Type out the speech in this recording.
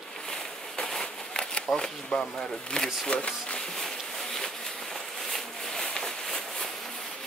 I just buy mad Adidas sweats.